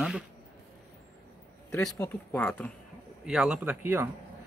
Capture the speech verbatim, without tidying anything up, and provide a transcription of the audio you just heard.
três ponto quatro. E a lâmpada aqui, ó.